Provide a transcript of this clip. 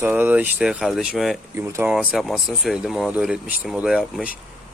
Sırada da işte kardeşime yumurta maması yapmasını söyledim. Ona da öğretmiştim. O da yapmış.